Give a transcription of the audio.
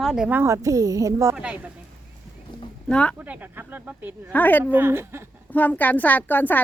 เนาะ ได้มาฮอดพี้ เห็นบ่ บ่ได้บัดนี้ เนาะ ผู้ใดก็ขับรถบ่เป็น เฮาเฮ็ดบุญร่วมกันชาติก่อนชา